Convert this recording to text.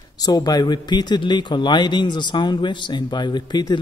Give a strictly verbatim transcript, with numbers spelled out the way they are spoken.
So by repeatedly colliding the sound waves and by repeatedly